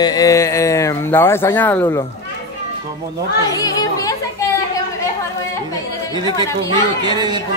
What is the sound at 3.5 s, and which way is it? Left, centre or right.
Speech, centre.